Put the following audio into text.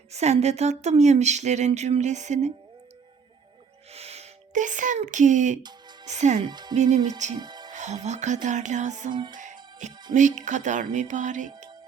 Sende tattım yemişlerin cümlesini. Desem ki sen benim için hava kadar lazım, ekmek kadar mübarek.